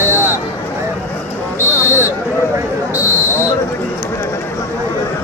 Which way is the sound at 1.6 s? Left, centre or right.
Right.